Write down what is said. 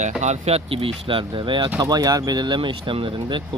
Harfiyat gibi işlerde veya kaba yer belirleme işlemlerinde.